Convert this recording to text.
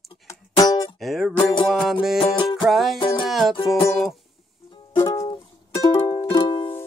Everyone is crying out for.